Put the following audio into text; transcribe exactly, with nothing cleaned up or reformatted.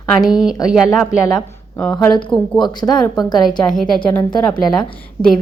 आणि याला आपल्याला हळद कुंकू अक्षदा अर्पण करायचे आहे. त्याच्यानंतर आपल्याला देवी.